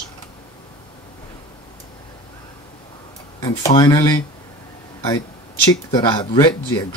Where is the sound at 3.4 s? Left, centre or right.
Centre.